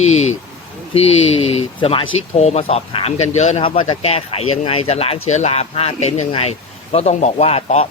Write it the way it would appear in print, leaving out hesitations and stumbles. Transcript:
ที่สมาชิกโทรมาสอบถามกันเยอะนะครับ ว่าจะแก้ไขยังไงจะล้างเชื้อราผ้าเต็นท์ยังไง ก็ต้องบอกว่าเตาะ